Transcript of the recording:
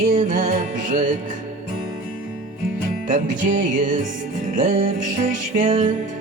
Na brzeg, tam gdzie jest lepszy świat.